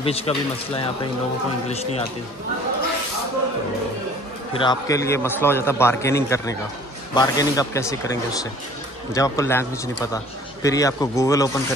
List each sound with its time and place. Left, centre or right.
0.0 s a man's voice: centre
4.6 s a man's voice: centre